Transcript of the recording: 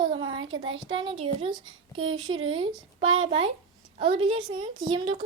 O zaman arkadaşlar ne diyoruz? Görüşürüz. Bay bay. Alabilirsiniz. 29.